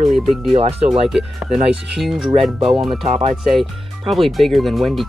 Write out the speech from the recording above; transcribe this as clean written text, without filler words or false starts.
Really a big deal. I still like it. The nice huge red bow on the top. I'd say probably bigger than Wendy.